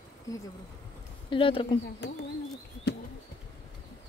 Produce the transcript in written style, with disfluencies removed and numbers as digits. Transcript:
¿Qué se quebró? El otro.